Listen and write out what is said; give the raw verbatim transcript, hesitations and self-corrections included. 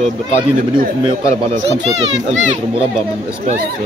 قاعدين نبنيو فيما يقارب على خمسة وثلاثين ألف متر مربع من espace.